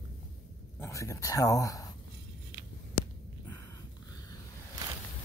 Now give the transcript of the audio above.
I don't know if you can tell.